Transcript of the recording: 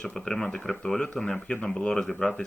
Щоб отримати криптовалюту, необхідно було розібратися.